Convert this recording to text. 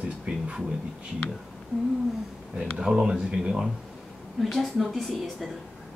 It's painful and itchy. And how long has it been going on? We just noticed it yesterday.